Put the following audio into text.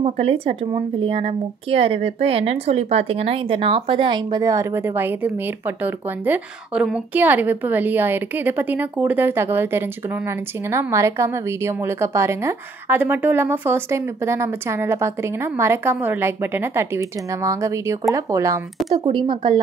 மக்களே, சற்று முன் வெளியான முக்கிய அறிவிப்பு என்னன்னு சொல்லி பார்த்தீங்கன்னா, இந்த 40, 50, 60 வயது மேற்பட்டோருக்கு வந்து ஒரு முக்கிய அறிவிப்பு வெளியாயிருக்கு. இதை பற்றின கூடுதல் தகவல் தெரிஞ்சுக்கணும்னு நினச்சிங்கன்னா மறக்காமல் வீடியோ முழுக்க பாருங்கள். அது மட்டும் இல்லாமல் ஃபர்ஸ்ட் டைம் இப்போ தான் நம்ம சேனலை பார்க்குறீங்கன்னா மறக்காமல் ஒரு லைக் பட்டனை தட்டி விட்டுருங்க. வாங்க வீடியோக்குள்ளே போகலாம். மூத்த குடிமக்கள்.